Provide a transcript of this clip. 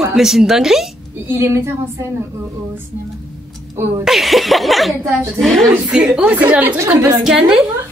Mais c'est une dinguerie. Il est metteur en scène au cinéma. C'est oh, c'est genre les trucs qu'on peut scanner.